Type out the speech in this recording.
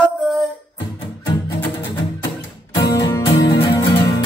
Day.